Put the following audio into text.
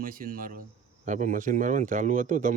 Machine મારવા. હા, પણ મશીન મારવાનું ચાલુ હતું તમે.